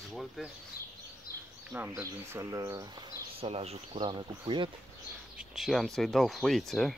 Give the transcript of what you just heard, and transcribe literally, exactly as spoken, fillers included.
Volte. N-am de gând să-l, să-l ajut cu rame cu puiet, ci am să-i dau foițe.